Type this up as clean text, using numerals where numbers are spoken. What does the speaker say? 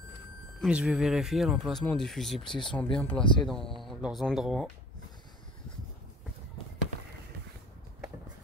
Et je vais vérifier l'emplacement des fusibles, s'ils sont bien placés dans leurs endroits.